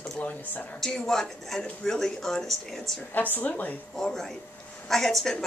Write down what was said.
The Bologna Center. Do you want a really honest answer? Absolutely. All right. I had spent my